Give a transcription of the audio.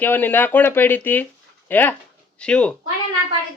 કહેવાની ના કોણે પડી હતી? હે શિવ? કોને ના પાડી?